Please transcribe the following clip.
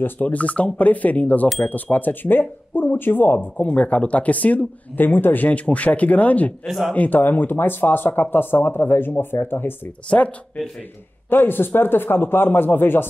Gestores estão preferindo as ofertas 476 por um motivo óbvio. Como o mercado está aquecido, tem muita gente com cheque grande, Exato. Então é muito mais fácil a captação através de uma oferta restrita, certo? Perfeito. Então é isso, espero ter ficado claro. Mais uma vez, já